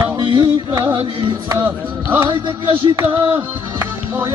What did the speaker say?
Mi kraljica, ajde kaži da. Moja.